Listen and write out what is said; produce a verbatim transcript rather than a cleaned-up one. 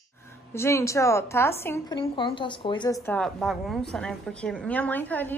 Gente, ó, tá assim por enquanto as coisas, tá bagunça, né? Porque minha mãe tá ali.